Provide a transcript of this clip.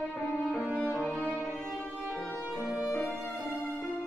(no speech)